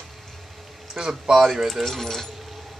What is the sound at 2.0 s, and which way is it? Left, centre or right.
Speech, centre.